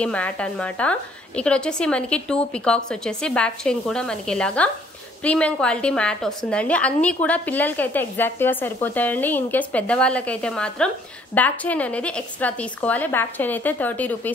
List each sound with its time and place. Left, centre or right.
0.0 s a woman's voice: centre